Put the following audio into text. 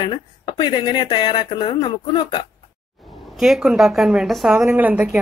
അപ്പൊ ഇതെങ്ങനെയാ തയ്യാറാക്കുന്നത് നമുക്ക് നോക്കാം. കേക്ക് ഉണ്ടാക്കാൻ വേണ്ട സാധനങ്ങൾ എന്തൊക്കെയാണ്?